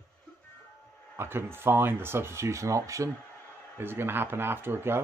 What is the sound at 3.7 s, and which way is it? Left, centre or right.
Speech, right.